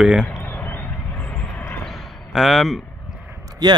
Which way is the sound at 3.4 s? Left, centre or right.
Right.